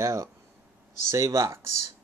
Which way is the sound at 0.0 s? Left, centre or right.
Right.